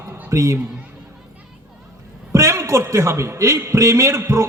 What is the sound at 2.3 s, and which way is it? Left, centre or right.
A man's voice, right.